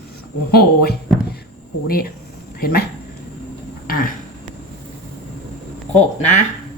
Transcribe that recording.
โอ้โห โหนี่ เห็นไหม อ่ะ ครบนะ